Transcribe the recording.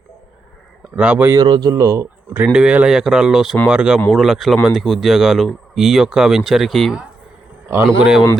రాబోయే రోజుల్లో 2000 ఎకరాల్లో సుమారుగా 3 లక్షల మందికి ఉద్యోగాలు ఈ యొక్క వెంచర్కి ఆనుకునే ఉంది.